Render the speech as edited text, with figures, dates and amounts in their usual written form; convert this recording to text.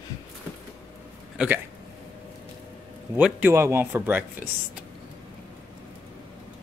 Okay. What do I want for breakfast?